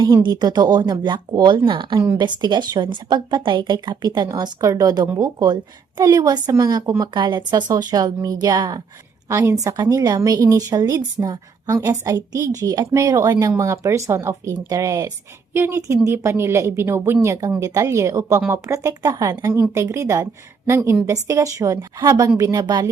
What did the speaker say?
Hindi totoo na black wall na ang investigasyon sa pagpatay kay Kapitan Oscar Dodong Bucol taliwas sa mga kumakalat sa social media. Ayon sa kanila, may initial leads na ang SITG at mayroon ng mga person of interest. Ngunit hindi pa nila ibinubunyag ang detalye upang maprotektahan ang integridad ng investigasyon habang binabali.